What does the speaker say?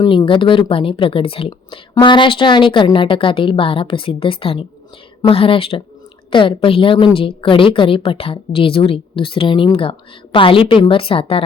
लिंगद्व रूपाने प्रकट झाले. महाराष्ट्र आणि कर्नाटकातील 12 प्रसिद्ध स्थाने. महाराष्ट्र तर पहिलं म्हणजे कडेकरे पठार जेजुरी, दुसरं निमगाव, पाली पेंबर सातारा.